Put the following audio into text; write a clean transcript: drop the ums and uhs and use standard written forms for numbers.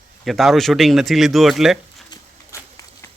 કે તારું શૂટિંગ નથી લીધું એટલે.